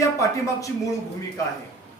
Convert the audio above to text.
या पाठीमागची मूळ भूमिका आहे.